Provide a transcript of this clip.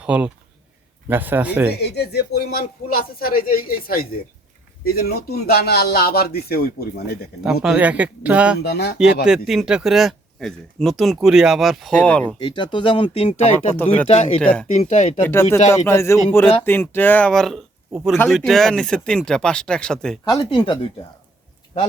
ফল গাছে আছে। এই যে যে পরিমাণ ফুল আছে স্যার, এই যে এই সাইজের, এই যে নতুন দানা আল্লাহ আবার দিছে ওই পরিমাণ। এই দেখেন আপনার এক একটা নতুন দানা আবার দিছে। ইয়েতে তিনটা করে এই যে নতুন কুড়ি, আবার ফল। এটা তো যেমন তিনটা, এটা আবার কত করে? দুইটা, এটা তিনটা, এটা দুইটা, এটাতে তো আপনার এই যে উপরে তিনটা, আবার উপরে দুইটা, খালি তিনটা, নিচে তিনটা, পাঁচটা একসাথে। খালি তিনটা দুইটা।